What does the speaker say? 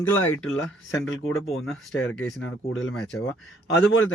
ആയിട്ടുള്ള സെൻട്രൽ കൂടെ പോകുന്ന സ്റ്റെയർ കേസിനാണ് കൂടുതൽ മാച്ച് ആവുക. അതുപോലെ.